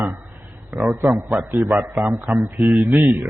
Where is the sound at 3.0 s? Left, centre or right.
Right.